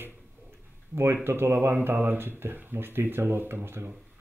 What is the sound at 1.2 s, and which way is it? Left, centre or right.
Speech, right.